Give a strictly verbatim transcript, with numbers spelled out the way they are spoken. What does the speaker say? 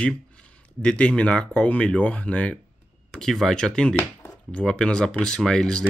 De determinar qual o melhor, né, que vai te atender. Vou apenas aproximar eles.